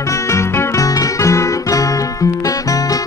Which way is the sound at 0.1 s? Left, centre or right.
Left.